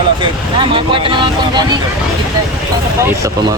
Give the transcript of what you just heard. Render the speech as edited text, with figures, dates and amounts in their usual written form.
Ito po mga.